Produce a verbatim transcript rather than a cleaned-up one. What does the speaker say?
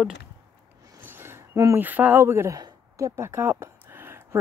When we fail, we've got to get back up.